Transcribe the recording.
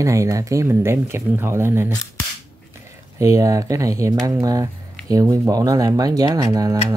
Cái này là cái mình để mình kẹp điện thoại lên này nè. Thì cái này thì em bán thì nguyên bộ nó là em bán giá là.